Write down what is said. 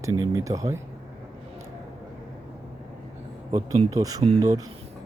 নির্মিত হয়। অত্যন্ত সুন্দর।